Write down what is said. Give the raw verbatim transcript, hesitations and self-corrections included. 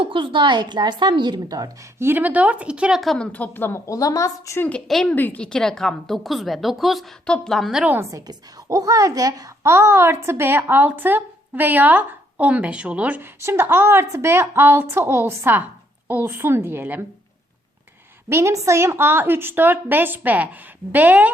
dokuz daha eklersem yirmi dört. yirmi dört iki rakamın toplamı olamaz. Çünkü en büyük iki rakam dokuz ve dokuz, toplamları on sekiz. O halde A artı B altı veya on beş olur. Şimdi A artı B altı olsa, olsun diyelim. Benim sayım A üç, dört, beş, B. B